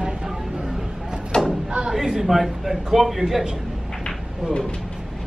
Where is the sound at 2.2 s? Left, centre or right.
Centre.